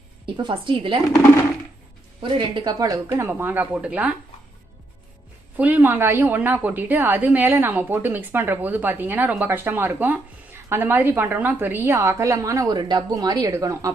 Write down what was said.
இப்போ ஃபஸ்ட்டு இதில் ஒரு 2 கப் அளவுக்கு நம்ம மாங்காய் போட்டுக்கலாம். ஃபுல் மாங்காயும் ஒன்றா கொட்டிட்டு அது மேலே நம்ம போட்டு மிக்ஸ் பண்ணுற போது பார்த்தீங்கன்னா ரொம்ப கஷ்டமாக இருக்கும். அந்த மாதிரி பண்ணுறோம்னா பெரிய அகலமான ஒரு டப்பு மாதிரி எடுக்கணும்.